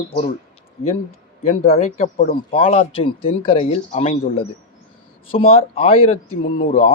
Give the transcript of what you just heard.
பொருள் என்றழைக்கப்படும் பாலாற்றின் தென்கரையில் அமைந்துள்ளது. சுமார் 1300.